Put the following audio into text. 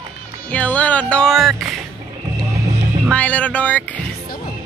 You little dork. My little dork.